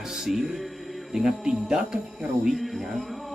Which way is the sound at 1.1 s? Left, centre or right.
Centre.